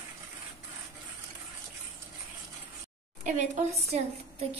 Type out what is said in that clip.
Evet, orta sıcaklıktaki.